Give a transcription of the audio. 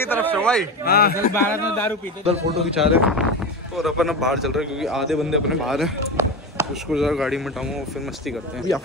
की तरफ से भाई। हाँ, भारत में दारू पीते। उधर फोटो खिंचा रहे हैं और अपन अब बाहर चल रहे हैं क्योंकि आधे बंदे अपने बाहर हैं। उसको जरा गाड़ी में टाऊँ और फिर मस्ती करते हैं।